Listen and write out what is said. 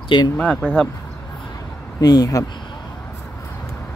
เจนมากเลยครับ นี่ครับ